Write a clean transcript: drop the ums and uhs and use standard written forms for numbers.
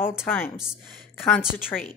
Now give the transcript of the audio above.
All times. Concentrate.